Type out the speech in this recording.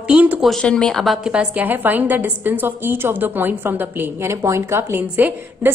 14th question में अब आपके पास क्या है, find the distance of each of the point from the plane, यानी पॉइंट का प्लेन से।